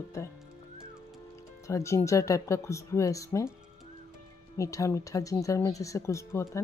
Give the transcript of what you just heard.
होता है। थोड़ा जिंजर टाइप का खुशबू है इसमें, मीठा मीठा जिंजर में जैसे खुशबू होता है।